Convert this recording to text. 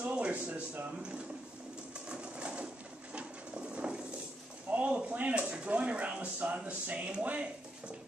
Solar system, all the planets are going around the sun the same way.